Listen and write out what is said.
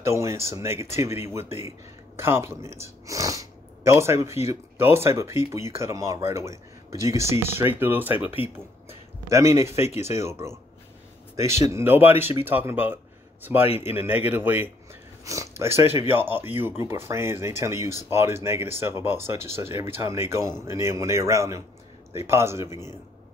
Throw in some negativity with the compliments. Those type of people, you cut them off right away. But you can see straight through those type of people. That mean they fake as hell, bro. Nobody should be talking about somebody in a negative way. Like, especially if you a group of friends and they telling you all this negative stuff about such and such every time they go, and then when they around them, they positive again.